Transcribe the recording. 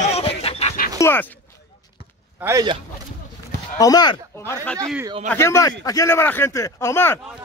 Tú vas. A ella. A Omar. Omar Hatibi. Omar ¿A quién vas? ¿A quién le va la gente? A Omar.